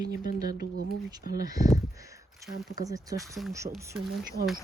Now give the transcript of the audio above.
Nie będę długo mówić, ale chciałam pokazać coś, co muszę usunąć. O, już.